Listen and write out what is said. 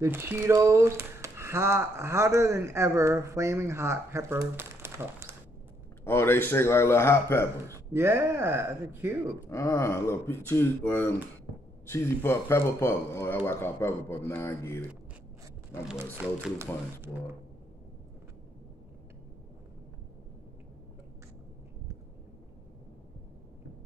The Cheetos Hotter Than Ever Flaming Hot Pepper Puffs. Oh, they shake like little hot peppers. Yeah, they're cute. Ah, little cheesy puff, pepper puff. Oh, that's what I call pepper puff. Now I get it. My boy, slow to the punch, boy.